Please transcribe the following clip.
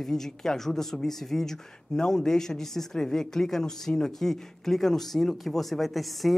Vídeo que ajuda a subir esse vídeo, não deixa de se inscrever, clica no sino aqui, clica no sino que você vai ter sempre.